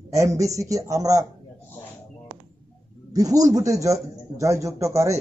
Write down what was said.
এমডিসিকে আমরা বিপুল ভোটে জয়যুক্ত করে।